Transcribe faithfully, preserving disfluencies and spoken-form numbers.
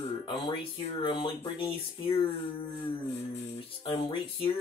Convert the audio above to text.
I'm right here. I'm like Britney Spears. I'm right here.